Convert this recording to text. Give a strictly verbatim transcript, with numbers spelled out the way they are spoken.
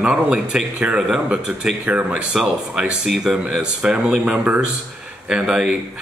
Not only take care of them, but to take care of myself. I see them as family members, and I